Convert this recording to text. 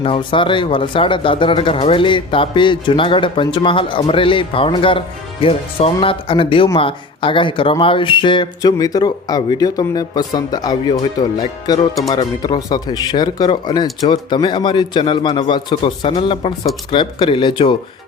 નવસારી, વલસાડ, દાદરાનગર હવેલી, તાપી, જુનાગઢ, પંચમહાલ, અમરેલી, ભાવનગર, ગીર સોમનાથ અને દીવમાં આગાહી કરવામાં આવી છે. જો મિત્રો, આ વિડીયો તમને પસંદ આવ્યો હોય તો લાઈક કરો, તમારા મિત્રો સાથે શેર કરો અને જો તમે અમારી ચેનલમાં નવા છો તો ચેનલને પણ સબસ્ક્રાઈબ કરી લેજો.